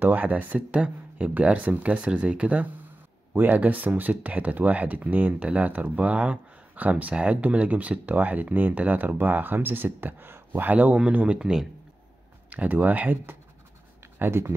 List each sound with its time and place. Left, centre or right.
0.0 s speech: right
12.4 s speech: right
14.1 s speech: right